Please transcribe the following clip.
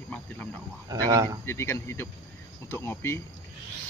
Mati dalam dakwah. Jangan jadikan hidup untuk ngopi.